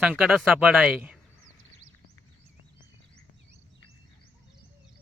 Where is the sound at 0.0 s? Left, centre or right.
Centre.